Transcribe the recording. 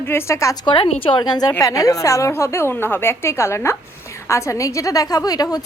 ড্রেসটা কাজ করা, নিচে অর্গানজার প্যানেল, সালোয়ার হবে, ওড়না হবে, একটাই কালার না? আচ্ছা, নেক্সট যেটা দেখাবো এটা হচ্ছে।